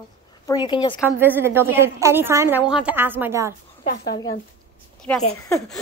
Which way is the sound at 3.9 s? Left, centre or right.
Left.